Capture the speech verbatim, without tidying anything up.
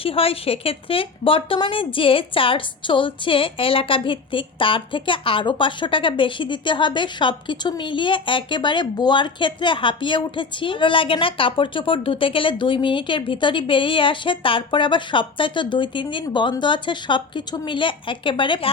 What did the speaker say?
হয়, সেক্ষেত্রে বর্তমানে যে চার্জ চলছে এলাকা ভিত্তিক তার থেকে আরও পাঁচশো টাকা বেশি দিতে হবে। সব কিছু মিলিয়ে একেবারে বোয়ার ক্ষেত্রে হাঁপিয়ে উঠেছি। ভালো লাগে না, কাপড় চোপড় ধুতে গেলে দুই মিনিটের ভিতরই বেরিয়ে আসে, তারপর আবার সপ্তাহে তো দুই তিন দিন বন্ধ আছে। সব কিছু মিলে একেবারে।